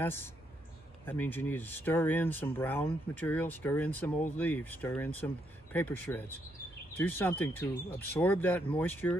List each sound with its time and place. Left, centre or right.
0.0 s speech: centre